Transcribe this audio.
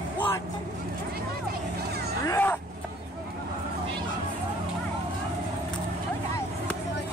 What?